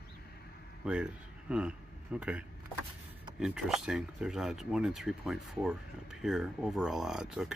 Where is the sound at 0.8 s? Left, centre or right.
Centre.